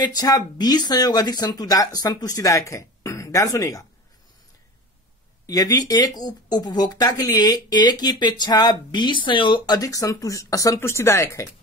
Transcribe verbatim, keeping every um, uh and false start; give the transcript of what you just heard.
अपेक्षा बी संयोग अधिक संतुष्टिदायक है। ध्यान सुनिएगा, यदि एक उपभोक्ता के लिए ए की अपेक्षा बी संयोग अधिक संतुष्टिदायक है।